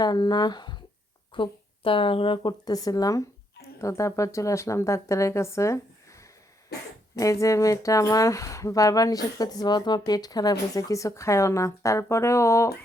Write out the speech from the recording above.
রান্না খুব তাড়াহুড়া করতেছিলাম, তো তারপর চলে আসলাম ডাক্তারের কাছে। এই যে মেয়েটা আমার বারবার নিষেধ করতেছে, বাবা তোমার পেট খারাপ হয়েছে, কিছু খায়ও না। তারপরে ও